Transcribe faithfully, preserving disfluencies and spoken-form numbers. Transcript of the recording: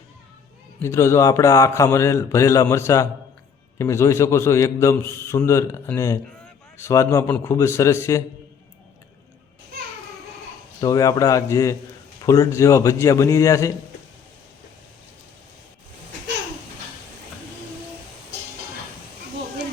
મિત્રો, જો આપણા આખા મરેલ ભરેલા મરચાં તમે જોઈ શકો છો, એકદમ સુંદર અને સ્વાદમાં પણ ખૂબ જ સરસ છે. તો હવે આપણા જે ફૂલડ જેવા ભજીયા બની રહ્યા છે.